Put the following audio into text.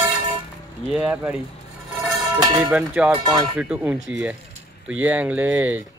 ये है पैड़ी, तकरीबन 4-5 फीट ऊंची है। तो ये एंगले।